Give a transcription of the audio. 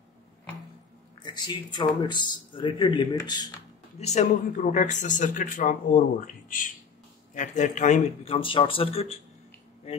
Exceed from its rated limit. This MOV protects the circuit from overvoltage. At that time it becomes short circuit and